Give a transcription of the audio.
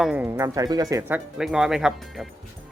องนำชัยพืชเกษตรสักเล็กน้อยไหมครับครับ